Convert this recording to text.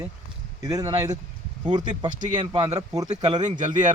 ಇದರಿಂದ ನಾ ಇದಕ್ಕೆ ಪೂರ್ತಿ ಫಸ್ಟಿಗೆ ಏನಪ್ಪಾ ಅಂದ್ರೆ ಪೂರ್ತಿ ಕಲರಿಂಗ್ ಜಲ್ದಿ.